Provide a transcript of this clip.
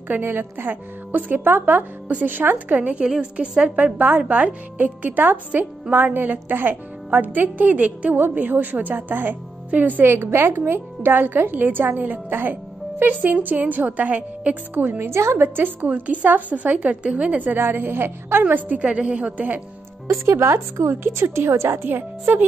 करने लगता है। उसके पापा उसे शांत करने के लिए उसके सर पर बार बार एक किताब से मारने लगता है और देखते ही देखते वो बेहोश हो जाता है। फिर उसे एक बैग में डालकर ले जाने लगता है। फिर सीन चेंज होता है एक स्कूल में, जहां बच्चे स्कूल की साफ सफाई करते हुए नजर आ रहे हैं और मस्ती कर रहे होते हैं। उसके बाद स्कूल की छुट्टी हो जाती है। सभी।